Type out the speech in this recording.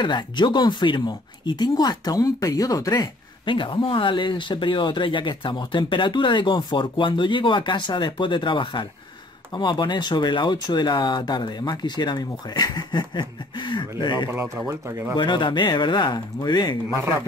Yo confirmo. Y tengo hasta un periodo 3. Venga, vamos a darle ese periodo 3 ya que estamos. Temperatura de confort cuando llego a casa después de trabajar. Vamos a poner sobre las 8 de la tarde. Más quisiera mi mujer. Haberle dado por la otra vuelta. Que bueno, también, es verdad. Muy bien. Más rápido.